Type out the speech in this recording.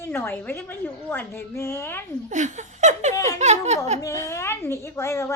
หน่อยไม่ได้มันอยู่อ้วนให้แม่น แม่นอยู่บ่แม่นอีก้อยก็ว่